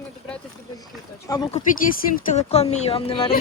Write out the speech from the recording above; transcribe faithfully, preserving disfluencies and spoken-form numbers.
Добратися до будь-якої точки. Або купіть їй сім в телекомі, і вам не варто.